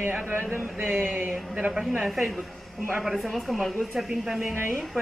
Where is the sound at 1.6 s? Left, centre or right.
Right.